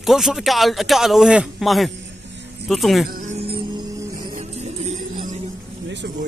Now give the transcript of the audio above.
Ko sut ka lo he, ma he. Tu chung he.